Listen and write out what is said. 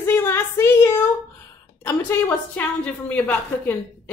Zealand, I see you. I'm gonna tell you what's challenging for me about cooking.